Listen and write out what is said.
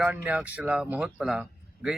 हिरण्याक्षला महोत्पला.